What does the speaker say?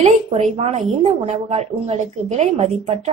விலை குறைவான இந்த உணவுகள் உங்களுக்கு விலை மதிப்பற்ற.